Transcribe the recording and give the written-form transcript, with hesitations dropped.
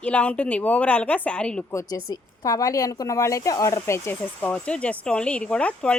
ఇలా ఉంటుంది ఓవరాల్గా శారీ లుక్ వచ్చేసి. కావాలి అనుకున్న వాళ్ళైతే ఆర్డర్ ప్లేస్ చేసేసుకోవచ్చు. జస్ట్ ఓన్లీ ఇది కూడా 12.